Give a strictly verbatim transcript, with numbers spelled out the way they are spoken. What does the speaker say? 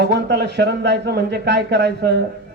भगवंताला शरण जायचं म्हणजे काय करायचं?